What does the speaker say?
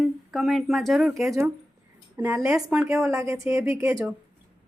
કમેન્ટમાં જરૂર કહેજો અને આ લેસ પણ કેવો લાગે છે એ બી કહેજો.